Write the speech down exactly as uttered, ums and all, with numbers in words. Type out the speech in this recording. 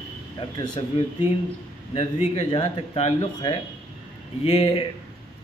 Doctor Safiuddin Nadvi का जहाँ तक ताल्लुक़ है, ये।